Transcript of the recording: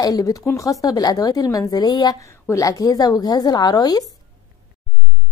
اللي بتكون خاصة بالأدوات المنزلية والأجهزة وجهاز العرايس.